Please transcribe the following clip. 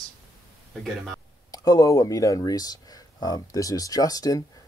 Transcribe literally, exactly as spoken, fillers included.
A good amount. Hello, Amina and Reese. Um, this is Justin.